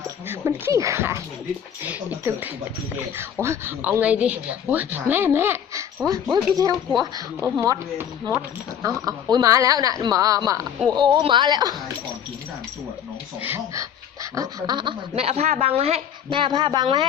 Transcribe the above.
มันขี้ขลาด อีตุ๊ก โอ้ยเอาไงดีโอ้ยแม่แม่โอ้ยโอ้ยพี่เทวกลัวโอ้มดมดเอาเอาโอ้ยมาแล้วนะมามาโอ้โอ้มาแล้ว ก่อนถึงด่านตรวจหนองสองห้อง เอาเอาเอาแม่เอาผ้าบังมาให้แม่เอาผ้าบังมาให้